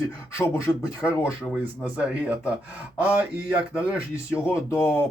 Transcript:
Що може бути хорошого із Назарета, а і як належність його до.